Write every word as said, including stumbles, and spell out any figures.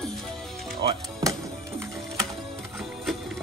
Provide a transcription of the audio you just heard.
All right.